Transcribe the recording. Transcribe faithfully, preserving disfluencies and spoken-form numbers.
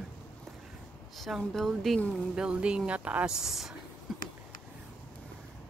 Isang building, building nga taas.